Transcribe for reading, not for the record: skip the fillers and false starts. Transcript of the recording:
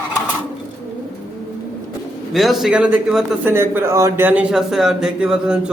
বেশ, সেখানে দেখতে পাচ্ছেন এক ড্যানিশ আছে, আর দেখতে পাচ্ছেন।